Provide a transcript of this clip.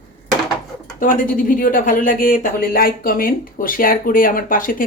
তোমাদের যদি ভিডিওটা ভালো লাগে তাহলে লাইক, কমেন্ট ও শেয়ার করে আমার পাশে থেকে।